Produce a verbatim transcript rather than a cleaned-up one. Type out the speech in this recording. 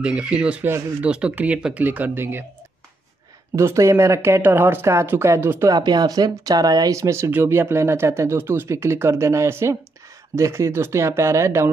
देंगे। फिर उस पर दोस्तों क्रिएट पर क्लिक कर देंगे। दोस्तों ये मेरा कैट और हॉर्स का आ चुका है। दोस्तों आप यहाँ से चार आया, इसमें से जो भी आप लेना चाहते हैं दोस्तों उस पर क्लिक कर देना है। ऐसे देखिए दोस्तों यहाँ पे आ रहा है डाउनलोड।